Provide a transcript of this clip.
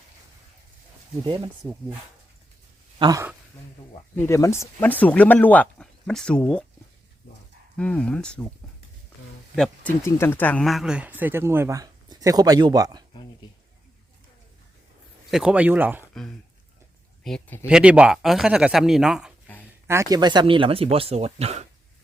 นี่เด้มันสุกอยู่ เอา มันลวก นี่เด้มันสุกหรือมันลวก มันสุก มันสุก แบบจริง ๆ จังๆ มากเลย ใส่จักหน่วยปะใส่ครบอายุบ่ เอานี่ดิ ใส่ครบอายุเหรอ อืมเพชร เพชรดีบ่เออข้าถกับซ้ำนี่เนาะ ไป อ่ะเก็บไว้ซ้ำนี่แหละมันสิบ่สด